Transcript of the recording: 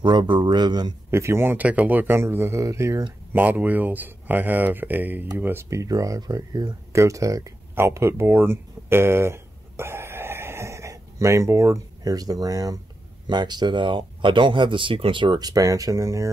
Rubber ribbon. If you want to take a look under the hood here, mod wheels. I have a USB drive right here. Gotek output board. Main board. Here's the RAM. Maxed it out. I don't have the sequencer expansion in here.